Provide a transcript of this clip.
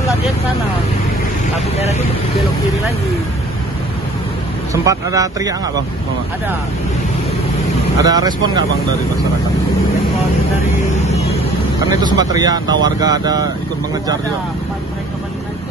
Dia ke sana. Lampu merah itu belok kiri lagi. Sempat ada teriak nggak, Bang? Mama? Ada. Ada respon nggak, Bang, dari masyarakat? Respon dari Kan itu sempat teriak, entah warga ada ikut mengejar juga. Pas mereka balik lagi.